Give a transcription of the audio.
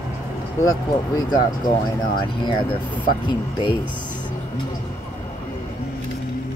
Look what we got going on here. Their fucking base.